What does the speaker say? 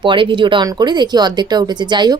পরে ভিডিওটা অন করি, দেখি অর্ধেকটা উঠেছে। যাই হোক।